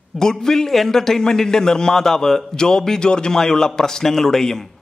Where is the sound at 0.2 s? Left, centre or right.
Centre.